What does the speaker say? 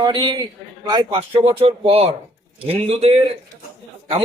প্রায় 500 বছর পর হিন্দুদের।